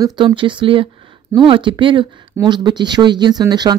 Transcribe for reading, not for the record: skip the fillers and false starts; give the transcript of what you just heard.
В том числе. Ну, а теперь, может быть, еще единственный шанс.